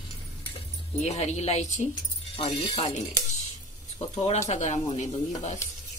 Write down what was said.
ये हरी इलायची और ये काली मिर्च। इसको थोड़ा सा गर्म होने दूंगी बस।